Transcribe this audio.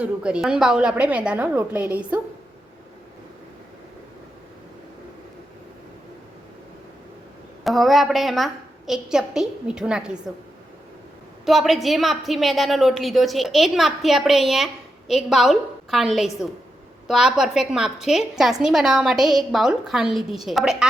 શરૂ કરીએ. 3 બાઉલ આપણે મેદાનો લોટ લઈ લઈશું. હવે આપણે એમાં એક ચપટી મીઠું નાખીશું. તો આપણે જે માપથી મેદાનો લોટ લીધો છે એ જ માપથી આપણે અહીંયા એક બાઉલ ખાંડ લઈશું. તો આ પરફેક્ટ માપ છે. ચાસણી બનાવવા માટે એક બાઉલ ખાંડ લીધી છે. આપણે આ